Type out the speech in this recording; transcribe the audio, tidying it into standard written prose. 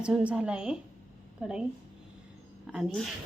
भाजून झाला आहे कढई आणि.